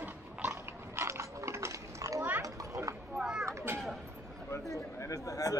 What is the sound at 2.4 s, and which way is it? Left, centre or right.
Children playing, right.